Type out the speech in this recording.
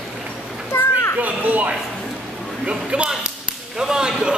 Sweet, good boy. Come on. Come on, good.